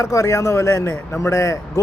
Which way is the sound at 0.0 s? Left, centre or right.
Left.